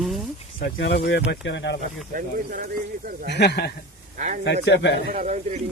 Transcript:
సచిన్ పోయే బతికాలంటే ఆడ బతికిస్తాడు. సచ్చే.